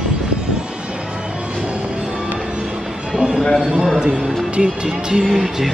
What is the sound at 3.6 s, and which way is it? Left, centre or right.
Speech, right.